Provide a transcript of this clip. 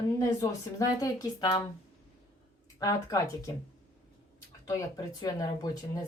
Не зовсім, знаєте, якісь там откатики. Хто як працює на роботі, не.